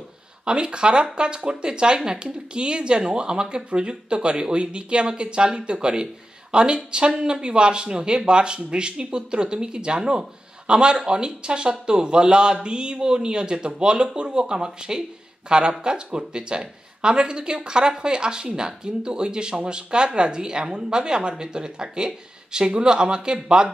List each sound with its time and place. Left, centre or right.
0.5 s speech: right